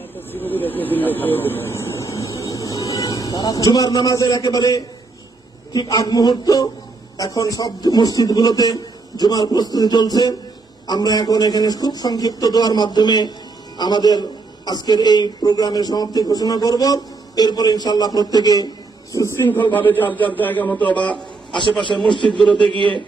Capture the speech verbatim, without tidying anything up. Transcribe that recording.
জুমার নামাজের একেবারে ঠিক আগ মুহূর্ত, এখন সব মসজিদগুলোতে জুমার প্রস্তুতি চলছে। আমরা এখন এখানে খুব সংক্ষিপ্ত দোয়ার মাধ্যমে আমাদের আজকের এই প্রোগ্রামের সমাপ্তি ঘোষণা করব। এরপরে ইনশাল্লাহ প্রত্যেকে সুশৃঙ্খল ভাবে যার যার জায়গা মতো বা আশেপাশের মসজিদগুলোতে গিয়ে।